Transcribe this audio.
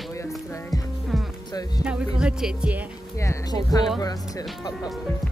Yesterday. So now we call her 姐姐。 Yeah, she kind of brought us to hot pot.